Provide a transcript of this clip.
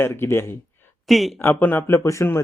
तयार केली आहे. ती आपण आपल्या पशूंमध्ये.